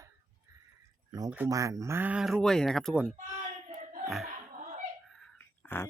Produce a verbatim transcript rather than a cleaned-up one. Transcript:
น้องกุมารมารวยนะครับ ทุกคน อ่ะ อ่า